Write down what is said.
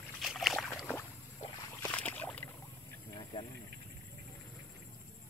Ngã chánh.